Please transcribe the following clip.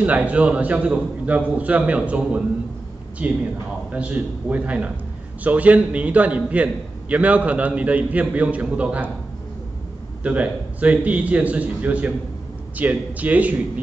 进来之后呢，像这个云端服务虽然没有中文界面啊，但是不会太难。首先，你一段影片有没有可能你的影片不用全部都看，对不对？所以第一件事情就先截取。